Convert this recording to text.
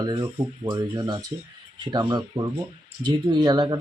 জলেরও খুব প্রয়োজন আছে, সেটা আমরা করব। যেহেতু এই এলাকাটা।